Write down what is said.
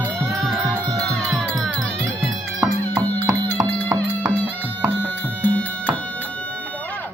இதோ.